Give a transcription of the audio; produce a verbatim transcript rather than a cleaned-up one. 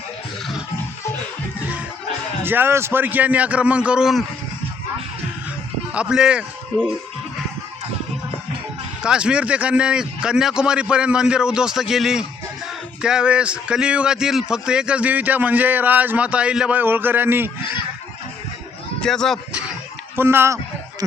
ज्यावेळेस परकीयांनी आक्रमण करून आपले उ- काश्मीर ते कन्या कन्याकुमारीपर्यंत मंदिरं उद्ध्वस्त केली, त्यावेळेस कलियुगातील फक्त एकच देवी, त्या म्हणजे राजमाता अहिल्याबाई होळकर यांनी त्याचा पुन्हा.